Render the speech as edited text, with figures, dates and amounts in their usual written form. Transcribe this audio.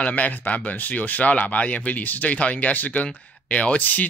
了 Max 版本是有12喇叭燕飞力士，这一套应该是跟 L7。